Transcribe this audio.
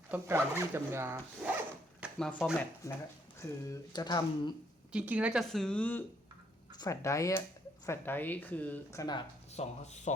ต้องการที่จะ มา format นะครับคือจะทำจริงๆ แล้วจะซื้อ แฟลชไดรฟ์แฟลชไดรฟ์คือขนาด2